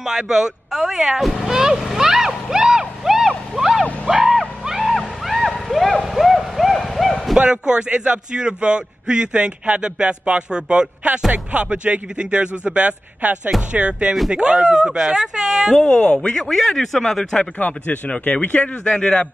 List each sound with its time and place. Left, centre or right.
0.0 s speech: centre
1.4 s vehicle: centre
6.0 s hoot: centre
7.3 s a man's voice: right
13.2 s a man's voice: right; by 15.7 s centre
16.0 s speech: left
16.3 s speech: centre
17.6 s speech: left
18.9 s speech: left